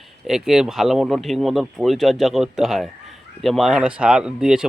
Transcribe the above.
একে ভালো মতন ঠিক মতন পরিচর্যা করতে হয়। যে মা এখানে সার দিয়েছে।